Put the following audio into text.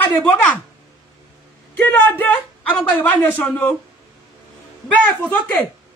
Deborah, kí ló dé? Amọ̀gbà Yorùbá nation o. Bẹ́ẹ̀ fò sókè.